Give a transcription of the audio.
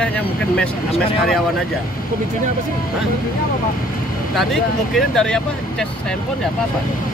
Hanya mungkin mes karyawan aja. Pemicunya apa sih? Hah? Tadi kemungkinan dari apa? Cas handphone ya apa-apa?